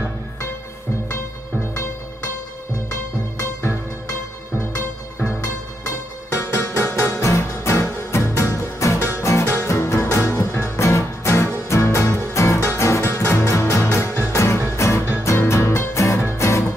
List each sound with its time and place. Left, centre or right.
5.4 s music: left